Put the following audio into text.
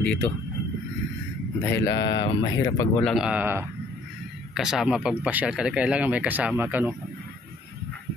Dito. Dahil mahirap pag walang kasama pagpasyal ka, kailangan may kasama ka, no.